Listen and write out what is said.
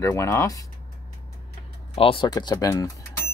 Went off. All circuits have been